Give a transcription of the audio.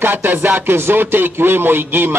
Kata zake zote ikiwemo Igima.